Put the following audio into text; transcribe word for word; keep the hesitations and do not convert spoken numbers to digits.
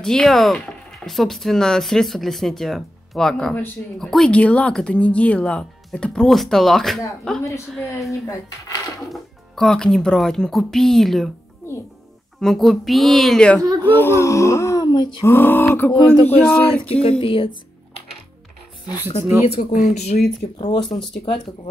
Где, собственно, средства для снятия лака? Мы больше не Какой гель-лак? Это не гель-лак. Это просто лак. Да, но мы решили не брать. Как не брать? Мы купили. Нет. Мы купили. Мамочка. А, какой он такой яркий. Жидкий, капец. Слушайте, капец, какой он жидкий. Просто он стекает, как